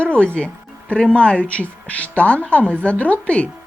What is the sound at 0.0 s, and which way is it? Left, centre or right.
Speech, centre.